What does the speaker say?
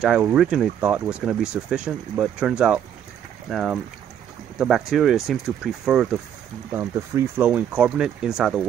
I originally thought was going to be sufficient, but turns out the bacteria seems to prefer the free-flowing carbonate inside the